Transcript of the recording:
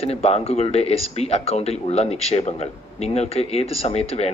ബാങ്കുകളുടെ SB അക്കൗണ്ടിൽ ഉള്ള നിക്ഷേപങ്ങൾ നിങ്ങൾക്ക് ഏത് സമയത്ത്.